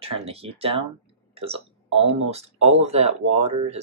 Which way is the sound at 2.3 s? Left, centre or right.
Right.